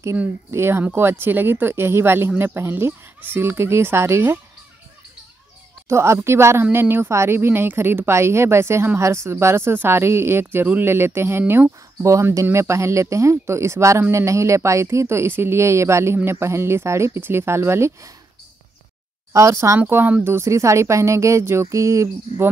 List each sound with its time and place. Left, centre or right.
0.5 s a woman's voice: right
5.9 s a woman's voice: right
12.0 s a woman's voice: right
19.3 s speech: right
19.9 s speech: right